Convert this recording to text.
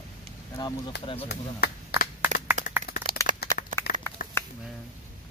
जनाब मुज़फ़्फ़र अहमद मुज़फ़्फ़र। मैं।